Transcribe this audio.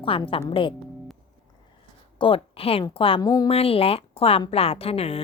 ความสำเร็จ กฎแห่งความมุ่งมั่นและความปรารถนา